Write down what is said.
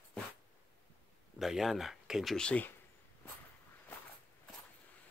Diana, can't you see?